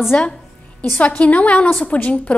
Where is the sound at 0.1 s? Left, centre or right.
Left.